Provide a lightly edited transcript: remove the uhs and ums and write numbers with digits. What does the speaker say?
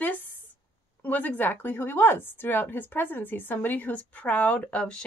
This was exactly who he was throughout his presidency, somebody who's proud of